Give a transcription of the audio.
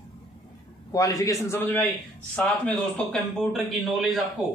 Qualification समझ में आई। साथ में दोस्तों कंप्यूटर की नॉलेज आपको।